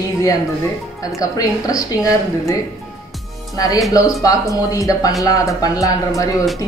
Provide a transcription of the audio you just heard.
ஈஸியாக இருந்தது. அதுக்கப்புறம் இன்ட்ரெஸ்டிங்காக இருந்தது. நிறைய ப்ளவுஸ் பார்க்கும்போது இதை பண்ணலாம் அதை பண்ணலான்ற மாதிரி ஒரு.